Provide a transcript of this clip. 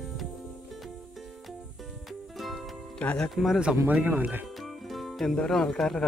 രാജാക്കന്മാരെ സമ്മതിക്കണമല്ലേ, എന്തോരം ആൾക്കാരുടെ.